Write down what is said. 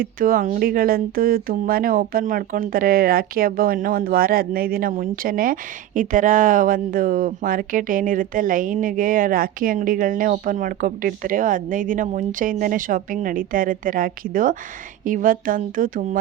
ಇತ್ತು. ಅಂಗಡಿಗಳಂತೂ ತುಂಬಾ ಓಪನ್ ಮಾಡ್ಕೊತಾರೆ. ರಾಖಿ ಹಬ್ಬ ಇನ್ನೂ ಒಂದು ವಾರ 15 ದಿನ ಮುಂಚೆನೇ ಈ ಥರ ಒಂದು ಮಾರ್ಕೆಟ್ ಏನಿರುತ್ತೆ, ಲೈನ್ಗೆ ರಾಖಿ ಅಂಗಡಿಗಳನ್ನೇ ಓಪನ್ ಮಾಡ್ಕೊಬಿಟ್ಟಿರ್ತಾರೆ. 15 ದಿನ ಮುಂಚೆಯಿಂದನೇ ಶಾಪಿಂಗ್ ನಡೀತಾ ಇರುತ್ತೆ ರಾಖಿದು. ಇವತ್ತಂತೂ ತುಂಬ.